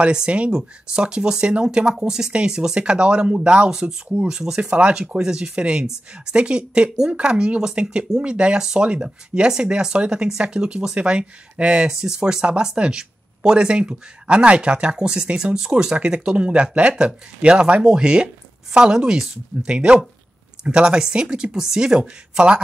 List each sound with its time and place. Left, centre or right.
0.0 s speech: right
11.9 s speech: centre